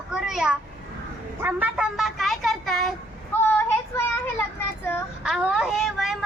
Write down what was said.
करूया. थांबा थांबा, काय करताय? हो, हेच वय आहे लग्नाचं. अहो, हे वय.